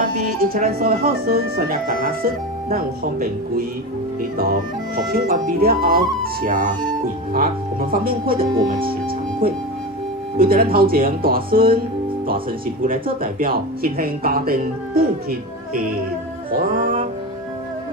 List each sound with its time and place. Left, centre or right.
0.0 s speech: right
12.8 s speech: right
16.7 s speech: right